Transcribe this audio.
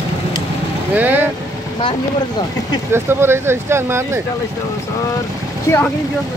ए मार्ने पो रहेछ। त्यस्तो पो रहेछ स्टाइल मार्ने। सर। के अघि।